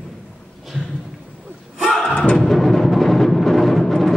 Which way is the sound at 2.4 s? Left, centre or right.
Centre.